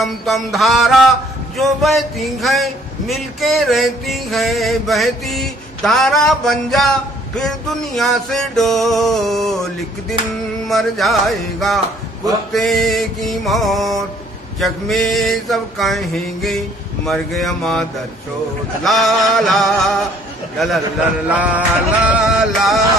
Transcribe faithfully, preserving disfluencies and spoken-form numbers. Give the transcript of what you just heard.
तम धारा जो बहती है मिलके रहती है, बहती धारा बन जा फिर दुनिया से डोल, एक दिन मर जाएगा कुत्ते की मौत, जग में सब कहेंगे मर गया मादर चोद। ला ला ला ला ला ला ला ला।